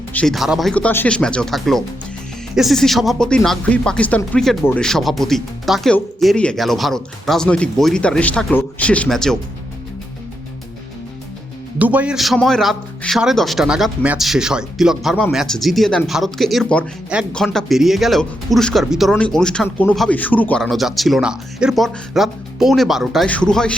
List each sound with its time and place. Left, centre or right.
0.1 s speech: centre
11.8 s speech: centre